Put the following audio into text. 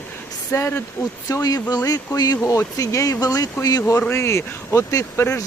Серед цієї великої гори, отих переживань.